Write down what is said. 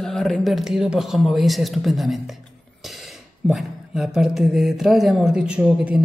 El agarre invertido, pues como veis, estupendamente. Bueno, la parte de detrás ya hemos dicho que tiene.